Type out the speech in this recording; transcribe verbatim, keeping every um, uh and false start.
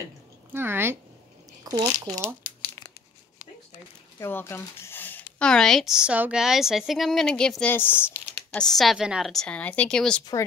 All right. Cool, cool. Thanks, Dave. You're welcome. All right, so guys, I think I'm gonna give this a seven out of ten. I think it was pretty.